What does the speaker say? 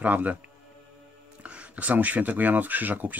Prawdę. Tak samo świętego Jana od Krzyża kupcie.